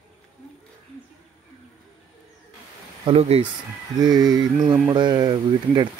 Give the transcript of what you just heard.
Hello guys, ഇത് ഇന്ന് നമ്മുടെ വീട്ടിന്റെ അടുത്ത്.